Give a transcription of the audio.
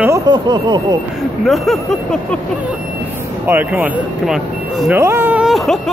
No, no. All right, come on, come on. No!